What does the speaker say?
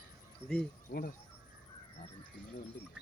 ഇത്. നിങ്ങൾ കണ്ടില്ലേ?